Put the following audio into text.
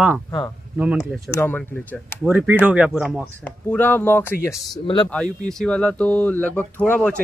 हाँ, nomenclature. Nomenclature वो repeat हो गया पूरा मॉक से। पूरा मॉक से, यस। मतलब IUPAC वाला तो लगभग थोड़ा बहुत।